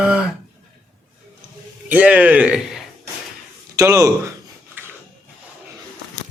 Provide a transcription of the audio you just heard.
ইয়ে, চলো।